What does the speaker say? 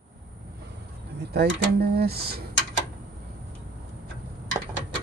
Let me tighten this.